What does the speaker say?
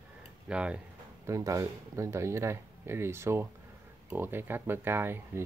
Rồi tương tự như đây, cái resource của cái Kaspersky.